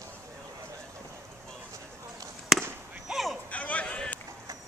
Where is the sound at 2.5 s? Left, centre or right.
Centre.